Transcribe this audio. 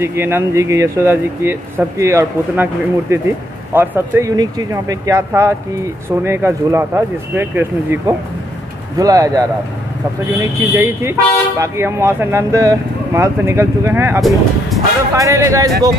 जी की, नंद जी की, यशोदा जी की, सबकी और पूतना की भी मूर्ति थी। और सबसे यूनिक चीज़ वहाँ पे क्या था कि सोने का झूला था जिसपे कृष्ण जी को झुलाया जा रहा था। सबसे यूनिक चीज़ यही थी। बाकी हम वहाँ से नंद महल से निकल चुके हैं अभी। तो फाइनली गाइस।